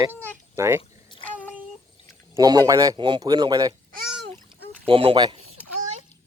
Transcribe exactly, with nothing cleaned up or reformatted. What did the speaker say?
ไหน งมลงไปเลย งมพื้นลงไปเลย งมลงไป โอ๊ย